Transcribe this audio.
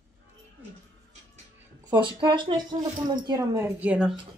Какво ще кажеш наистина да коментираме Ергена?